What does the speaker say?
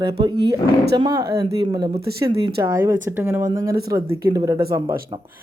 അപ്പോൾ ഈ അച്ചമ്മ എന്ത് ചെയ്യും, അല്ല മുത്തശ്ശി എന്ത് ചെയ്യും, ചായ വെച്ചിട്ട് ഇങ്ങനെ വന്ന് ഇങ്ങനെ ശ്രദ്ധിക്കുന്നുണ്ട് ഇവരുടെ സംഭാഷണം.